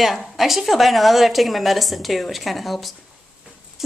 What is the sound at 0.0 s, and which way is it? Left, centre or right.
A woman's voice, centre.